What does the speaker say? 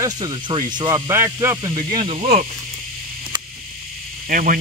Rest of the tree. So I backed up and began to look. And when